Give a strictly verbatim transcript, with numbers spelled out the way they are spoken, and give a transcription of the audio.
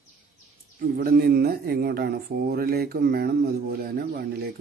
ഇവിടെ നിന്ന് എങ്ങോട്ടാണ്? ഫോറിലേക്കും വേണം, അതുപോലെ തന്നെ വണ്ണിലേക്കും.